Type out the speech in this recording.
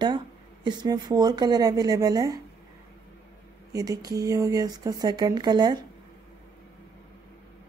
इसमें 4 colour available है। ये देखिए, ये हो गया इसका सेकंड कलर।